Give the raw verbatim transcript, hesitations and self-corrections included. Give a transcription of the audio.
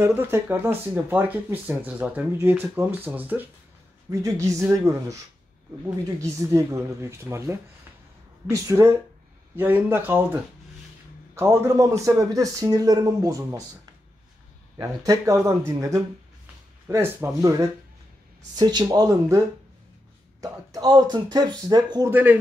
Da tekrardan sildim. Fark etmişsinizdir zaten. Videoya tıklamışsınızdır. Video gizli de görünür. Bu video gizli diye görünür büyük ihtimalle. Bir süre yayında kaldı. Kaldırmamın sebebi de sinirlerimin bozulması. Yani tekrardan dinledim. Resmen böyle seçim alındı. Altın tepside kurdeleyle.